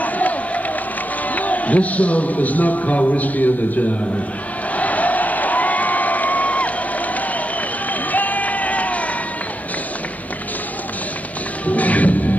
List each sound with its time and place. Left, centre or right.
1.3 s a man's voice: left
4.7 s crowd: left
7.9 s a sound: left
11.6 s music: left